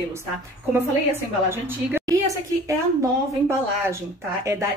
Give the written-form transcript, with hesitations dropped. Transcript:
Tá? Como eu falei, essa é a embalagem antiga e essa aqui é a nova embalagem, tá? É da